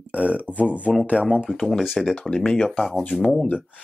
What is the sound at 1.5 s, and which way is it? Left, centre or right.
Speech, centre.